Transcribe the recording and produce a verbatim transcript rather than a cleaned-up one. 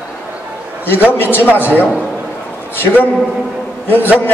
이거 믿지 마세요. 지금 윤석열.